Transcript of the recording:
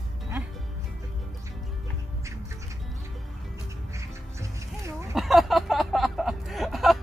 해요.